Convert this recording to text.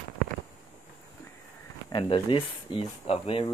And this is a very